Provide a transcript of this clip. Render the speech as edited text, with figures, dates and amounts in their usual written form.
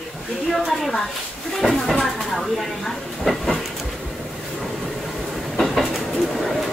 藤岡ではすべてのドアから降りられます。